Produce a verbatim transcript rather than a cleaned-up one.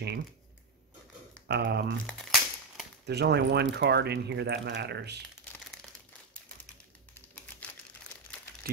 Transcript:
Um, there's only one card in here that matters. Do